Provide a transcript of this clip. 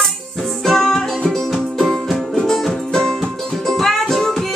Start. Where'd you get?